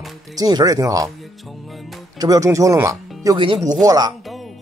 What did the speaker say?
精气神也挺好。这不要中秋了吗？又给您补货了。